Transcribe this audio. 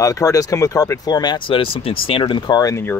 The car does come with carpeted floor mats, so that is something standard in the car, and then your